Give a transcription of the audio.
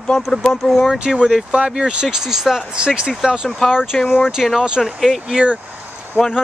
Bumper-to-bumper warranty with a 5-year 60,000 powertrain warranty and also an 8-year 100.